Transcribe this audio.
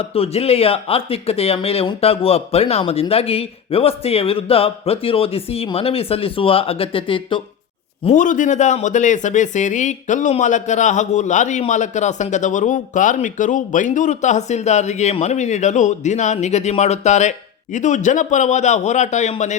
ಮತ್ತು ಜಿಲ್ಲೆಯ ಆರ್ಥಿಕತೆಯ ಮೇಲೆ ಉಂಟಾಗುವ ಪರಿಣಾಮದಿಂದಾಗಿ ವ್ಯವಸ್ಥೆಯ ವಿರುದ್ಧ ಪ್ರತಿರೋಧಿಸಿ ಮನವಿ ಸಲ್ಲಿಸುವ ಅಗತ್ಯತೆ ಇತ್ತು. 3 ದಿನದ ಮೊದಲೇ ಸಭೆ ಸೇರಿ ಕಲ್ಲು ಮಾಲಕರ ಹಾಗೂ ಲಾರಿ ಮಾಲಕರ ಸಂಘದವರು, ಕಾರ್ಮಿಕರು ಬೈಂದೂರು ತಹಸೀಲ್ದಾರರಿಗೆ ಮನವಿ ನೀಡಲು ದಿನ ನಿಗದಿ ಮಾಡುತ್ತಾರೆ. ಇದು ಜನಪರವಾದ ಹೋರಾಟ ಎಂಬ.